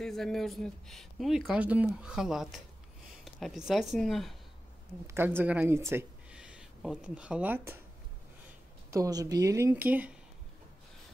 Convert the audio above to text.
Замерзнет. Ну и каждому халат. Обязательно, вот как за границей. Вот он халат. Тоже беленький.